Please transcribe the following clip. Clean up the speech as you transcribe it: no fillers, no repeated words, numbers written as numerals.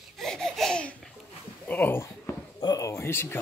Uh-oh. Uh-oh, here she comes.